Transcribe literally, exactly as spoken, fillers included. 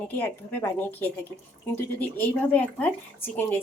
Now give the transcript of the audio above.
অনেকেই একভাবে বানিয়ে খেয়ে থাকি, কিন্তু যদি এইভাবে একবার চিকেন।